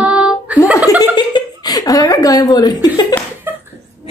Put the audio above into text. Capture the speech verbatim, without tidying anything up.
अरे मैं गाय बोल रही।